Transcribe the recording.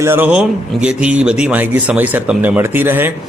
રહો, જેથી બધી માહિતી સમયસર તમને મળતી રહે.